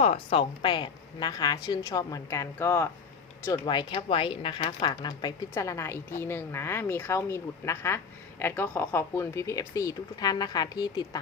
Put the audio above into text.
28 นะคะ ชื่นชอบเหมือนกันก็จดไว้แคปไว้นะคะ ฝากนำไปพิจารณาอีกทีหนึ่งนะ มีเข้ามีหลุดนะคะ แอดก็ขอขอบคุณPPFC ทุกๆท่านนะคะ ที่ติดตาม